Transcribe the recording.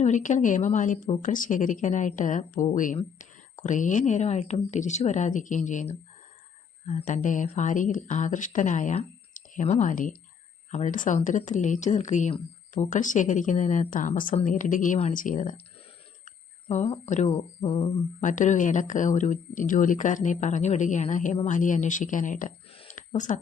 ഒരിക്കൽ ഹേമമാലി പൂക്കൾ ശേഖരിക്കാനായിട്ട് പോവുകയും കുറേ നേരമായിട്ടും തിരിച്ചു വരാതിരിക്കുകയും ചെയ്യുന്നു. തന്റെ ഭാര്യയിൽ ആകൃഷ്ടനായ ഹേമമാലി അവളുടെ സൗന്ദര്യത്തിൽ ലയിച്ചു നിൽക്കുകയും പൂക്കൾ ശേഖരിക്കുന്നതിന് താമസം നേരിടുകയുമാണ് ചെയ്തത്. അപ്പോൾ മറ്റൊരു ഒരു ജോലിക്കാരനെ പറഞ്ഞു വിടുകയാണ് ഹേമമാലിയെ അന്വേഷിക്കാനായിട്ട്. അപ്പോൾ.